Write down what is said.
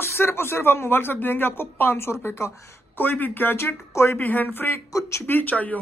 सिर्फ और सिर्फ हम मोबाइल से देंगे आपको 500 रुपए का। कोई भी गैजेट, कोई भी हैंड फ्री, कुछ भी चाहिए।